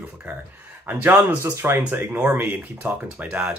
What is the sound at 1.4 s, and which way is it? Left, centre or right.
Speech, right.